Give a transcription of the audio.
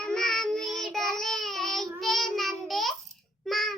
మా వీడియోలు అయితేనండి. మా.